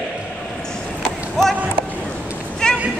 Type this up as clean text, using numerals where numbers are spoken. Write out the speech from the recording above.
1, 2.